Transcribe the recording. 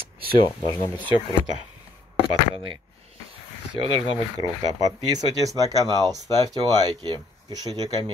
Все, должно быть все круто, пацаны. Все должно быть круто. Подписывайтесь на канал, ставьте лайки, пишите комментарии.